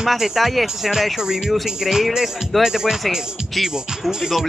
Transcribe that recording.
Más detalles, este señor ha hecho reviews increíbles. ¿Dónde te pueden seguir? Kibo, Q.